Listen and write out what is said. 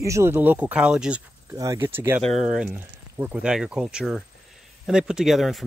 Usually the local colleges get together and work with agriculture, and they put together